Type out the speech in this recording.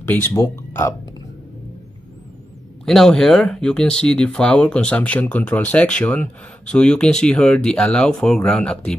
Facebook app. And now here, you can see the power consumption control section. So you can see here the allow foreground activity.